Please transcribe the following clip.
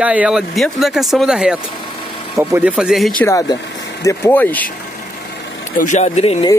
Ela dentro da caçamba da retro, para poder fazer a retirada. Depois eu já drenei.